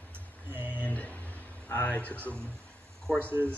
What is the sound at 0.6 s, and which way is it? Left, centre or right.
Speech, left.